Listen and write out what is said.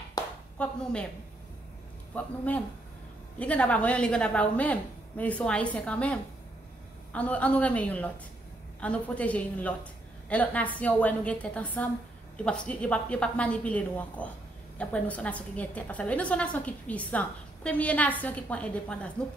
Pwòp nou menm. Pwòp nou menm. Li gen dwa pa mwen menm, li gen dwa pa ou menm. Men li se yon Ayisyen kanmenm. An nou renmen youn lòt. An nou pwoteje youn lòt. Lè lòt nasyon wè nou gen tèt ansanm, yo pap manipile nou ankò. Y ap wè nou se yon nasyon ki gen tèt ansanm. E nou se yon nasyon ki pwisan. Premye nasyon ki pran endepandans. Nou.